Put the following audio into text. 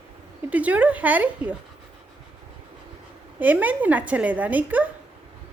ఇటు చూడు హ్యారీ, ఇగో. ఏమైంది, నచ్చలేదా నీకు?